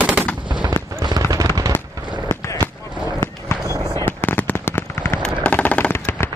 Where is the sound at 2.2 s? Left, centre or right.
Left.